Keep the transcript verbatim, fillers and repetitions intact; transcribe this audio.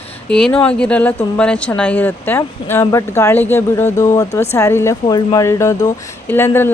ಏನೂ ಆಗಿರಲ್ಲ, ತುಂಬಾ ಚೆನ್ನಾಗಿರುತ್ತೆ. ಬಟ್ ಗಾಳಿಗೆ ಬಿಡೋದು ಅಥವಾ ಸ್ಯಾರಿಲೇ ಫೋಲ್ಡ್ ಮಾಡಿಡೋದು, ಇಲ್ಲಾಂದರೆ.